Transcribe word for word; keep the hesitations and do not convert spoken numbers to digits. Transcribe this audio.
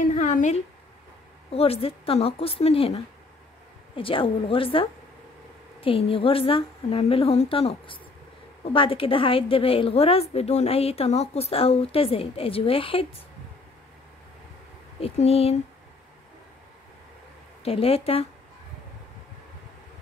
هعمل غرزة تناقص من هنا، ادي أول غرزة، تاني غرزة، هنعملهم تناقص، وبعد كده هعد باقي الغرز بدون اي تناقص أو تزايد. ادي واحد، اتنين، تلاتة.